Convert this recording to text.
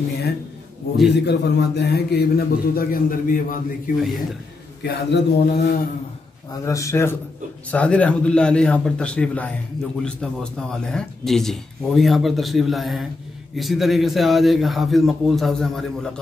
है, वो भी जिक्र फरमाते हैं कि इब्न बतूता के अंदर भी ये बात लिखी हुई है कि हज़रत मौलाना हज़रत शेख सादी रहमतुल्लाह अलैह यहाँ पर तशरीफ़ लाए हैं, जो गुलिस्तान बोस्ता वाले हैं। जी जी, वो भी यहाँ पर तशरीफ़ लाए हैं। इसी तरीके से आज एक हाफिज़ मकबूल साहब से हमारी मुलाकात।